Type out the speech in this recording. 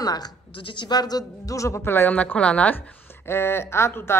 To dzieci bardzo dużo popylają na kolanach. A tutaj.